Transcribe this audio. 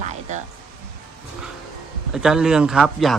来的。 อาจารย์เรืองครับอยาก